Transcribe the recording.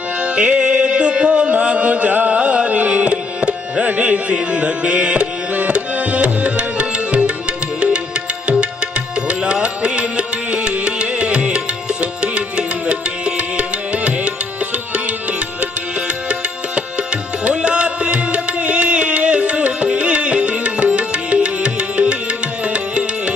એ દુઃખોમાં ગુજારી રડી જિંદગી મેં, રડી જિંદગી. ભૂલાતી નથી એ સુખી જિંદગી મેં, સુખી જિંદગી. ભૂલાતી નથી એ સુખી જિંદગી મેં.